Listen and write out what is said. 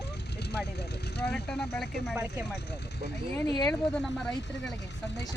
ಇದು ಮಾಡಿರೋದು. ಪ್ರಾಡಕ್ಟ್ ಅನ್ನ ಬಳಕೆ ಮಾಡಿ ಬಳಕೆ ಮಾಡಿರೋದು. ಏನು ಹೇಳ್ಬೋದು ನಮ್ಮ ರೈತರುಗಳಿಗೆ ಸಂದೇಶ?